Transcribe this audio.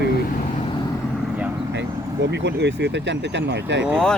หยัง ให้บ่มีคนเอ่ยชื่อตาจัน ตาจันน้อยใจ โอ้